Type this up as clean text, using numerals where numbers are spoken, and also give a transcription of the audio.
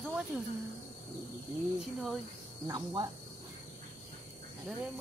Xin hơi. Nóng quá. Đây.